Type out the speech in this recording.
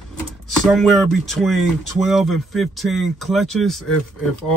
Somewhere between 12 and 15 clutches if all